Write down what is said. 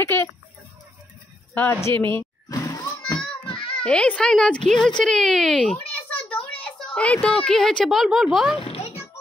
থেকে আজ যে মেয়ে। এই সাইনাজ, কি হয়েছে রে? এই তো কি হয়েছে বল বল বল।